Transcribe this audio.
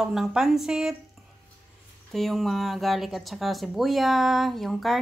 Ng pansit. Ito yung mga garlic at saka sibuya, yung karne.